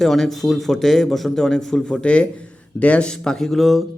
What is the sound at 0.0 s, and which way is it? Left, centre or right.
A man's voice, centre.